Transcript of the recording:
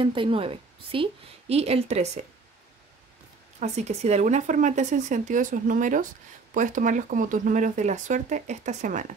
39, ¿sí? Y el 13. Así que si de alguna forma te hacen sentido esos números, puedes tomarlos como tus números de la suerte esta semana.